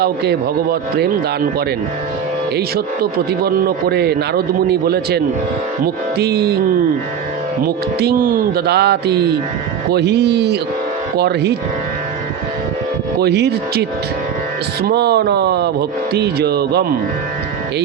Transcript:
কাউকে ভগবত প্রেম দান করেন। এই সত্য প্রতিপন্ন করে নারদমুনি বলেছেন, মুক্তিং মুক্তিং দদাতি কহির্চিত স্মন ভক্তিযোগম। এই।